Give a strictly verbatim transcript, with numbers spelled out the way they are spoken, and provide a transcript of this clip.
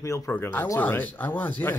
Meal program. Then, too, I was, right? I was, yeah.